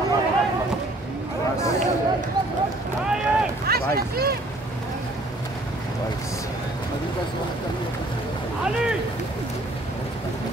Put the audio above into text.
كويس كويس.